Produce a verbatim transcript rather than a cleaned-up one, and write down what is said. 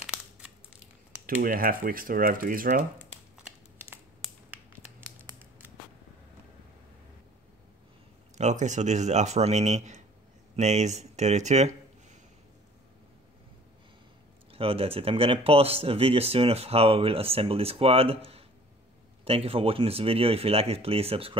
Two and a half weeks to arrive to Israel. Okay, so this is the Afro Mini Naze thirty-two. So that's it. I'm gonna post a video soon of how I will assemble this quad. Thank you for watching this video. If you liked it, please subscribe.